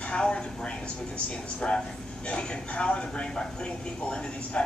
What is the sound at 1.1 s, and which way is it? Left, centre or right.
Speech, left.